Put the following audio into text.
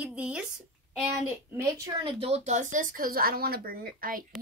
These, and make sure an adult does this because I don't want to burn your,